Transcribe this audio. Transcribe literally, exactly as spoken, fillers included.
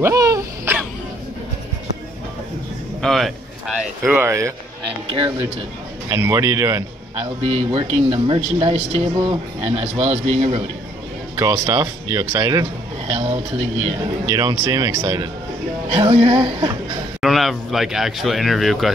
All right. Hi. Who are you? I am Garrett Luton. And what are you doing? I will be working the merchandise table and as well as being a roadie. Cool stuff. You excited? Hell to the yeah. You don't seem excited. Hell yeah! I don't have like actual interview questions.